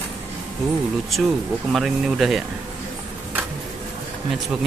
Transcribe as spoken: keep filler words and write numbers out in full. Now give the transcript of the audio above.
Uh, lucu. Oh, kemarin ini udah ya. Matchboxnya.